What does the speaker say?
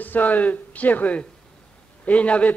Sol pierreux, et il n'avait